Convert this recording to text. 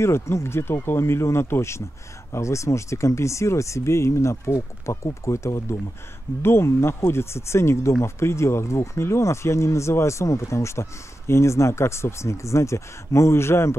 Ну, где-то около миллиона точно вы сможете компенсировать себе именно по покупку этого дома. Дом находится, ценник дома в пределах 2 миллионов. Я не называю сумму, потому что я не знаю, как собственник. Знаете, мы уезжаем.